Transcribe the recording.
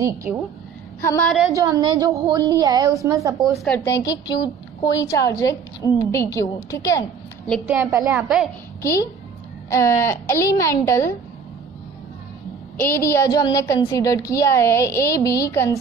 dq। हमारा जो हमने जो होल लिया है उसमें सपोज करते हैं कि Q कोई चार्ज है dq, ठीक है। लिखते हैं पहले यहाँ पे कि एलिमेंटल एरिया जो हमने कंसीडर किया है AB।